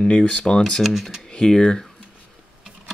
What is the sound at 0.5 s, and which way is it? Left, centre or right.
Speech, centre.